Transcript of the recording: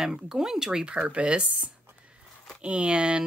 I'm going to repurpose, and